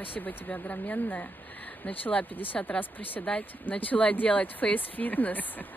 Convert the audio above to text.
Спасибо тебе огроменное. Начала 50 раз приседать, начала делать фейс-фитнес.